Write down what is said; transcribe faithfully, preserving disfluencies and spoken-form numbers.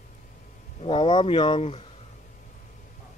While I'm young.